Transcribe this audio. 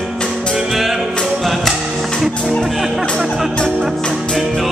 Never.